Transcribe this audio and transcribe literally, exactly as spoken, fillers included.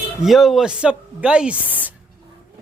Yo, what's up guys?